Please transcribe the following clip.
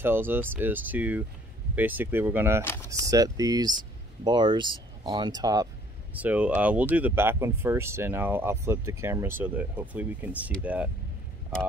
Tells us is to basically, we're gonna set these bars on top. So we'll do the back one first, and I'll flip the camera so that hopefully we can see that.